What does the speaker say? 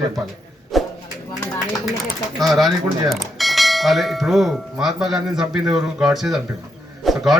చెప్పాలి, రానికుండా చేయాలి. వాళ్ళు ఇప్పుడు మహాత్మా గాంధీని చంపింది ఎవరు? గాడ్సే చంపింది. సో.